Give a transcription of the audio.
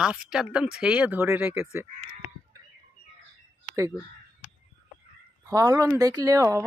গাছটা একদম ছেয়ে ধরে রেখেছে। দেখুন ফলন দেখলে।